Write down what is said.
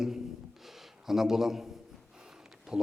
Она была.